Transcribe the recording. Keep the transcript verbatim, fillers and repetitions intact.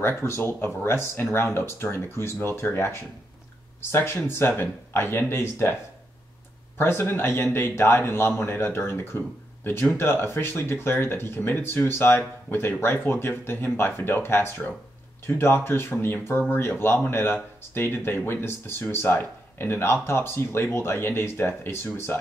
Direct result of arrests and roundups during the coup's military action. Section seven. Allende's Death. President Allende died in La Moneda during the coup. The junta officially declared that he committed suicide with a rifle given to him by Fidel Castro. Two doctors from the infirmary of La Moneda stated they witnessed the suicide, and an autopsy labeled Allende's death a suicide.